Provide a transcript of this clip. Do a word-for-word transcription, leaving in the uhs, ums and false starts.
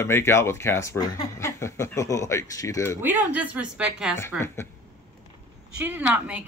Make out with Casper like she did. We don't disrespect Casper. She did not make